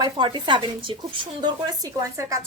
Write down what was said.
By 47 ইঞ্চি, খুব সুন্দর করে সিকোয়েন্সের কাজ।